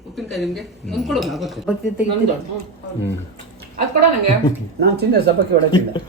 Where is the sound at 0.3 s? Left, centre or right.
Centre.